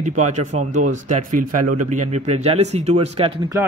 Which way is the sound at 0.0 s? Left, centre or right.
Right.